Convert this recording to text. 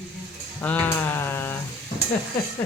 Ah.